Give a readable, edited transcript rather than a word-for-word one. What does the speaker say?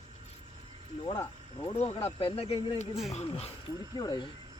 ലോടാ road നോക്കടാ, പെന്നൊക്കെ ഇങ്ങനെ നിൽക്കുന്നു കുടിക്കൂടെ.